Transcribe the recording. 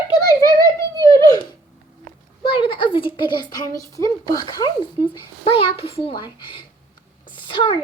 Arkadaşlar, ben gidiyorum. Bu arada azıcık da göstermek istedim. Bakar mısınız? Bayağı pufum var. Sonra.